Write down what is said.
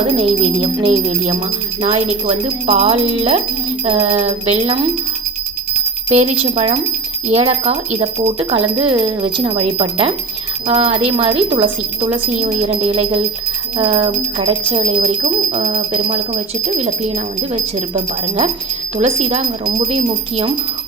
நெய்வேத்தியமாக நான் இன்றைக்கி வந்து பாலில் வெல்லம், பேரீச்சம்பழம், ஏலக்காய் இதை போட்டு கலந்து வச்சு நான் வழிபட்டேன். அதே மாதிரி துளசி 2 இலைகள் கிடைச்ச இலை வரைக்கும் பெருமாளுக்கும் வச்சுட்டு விளக்குலையும் நான் வந்து வச்சுருப்பேன் பாருங்கள். துளசி தான் அங்கே ரொம்பவே முக்கியம்.